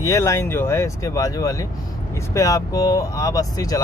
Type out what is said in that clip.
ये लाइन जो है इसके बाजू वाली, इस पे आपको आप 80 चला।